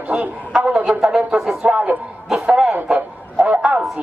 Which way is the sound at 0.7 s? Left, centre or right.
Right.